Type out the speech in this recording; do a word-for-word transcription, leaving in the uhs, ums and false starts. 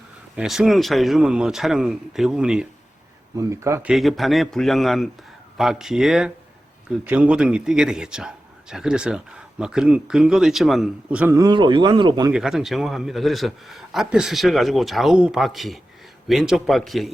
예, 승용차 요즘은 뭐 차량 대부분이 뭡니까? 계기판에 불량한 바퀴에 그 경고등이 뜨게 되겠죠. 자, 그래서 뭐 그런 근거도 있지만 우선 눈으로 육안으로 보는 게 가장 정확합니다. 그래서 앞에 서셔가지고 좌우 바퀴, 왼쪽 바퀴.